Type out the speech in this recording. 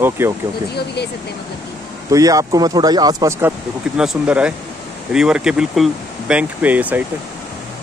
Okay okay okay, तो जियो भी ले सकते हैं मतलब कि। तो ये आपको मैं थोड़ा ये आसपास का देखो कितना सुंदर है, रिवर के बिल्कुल बैंक पे ये साइट है।